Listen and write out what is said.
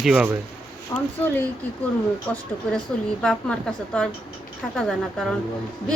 কিভাবে? অঞ্চলে কি করবো, কষ্ট করে চলি। বাপ মার কাছে তো আর থাকা যায় না, কারণ।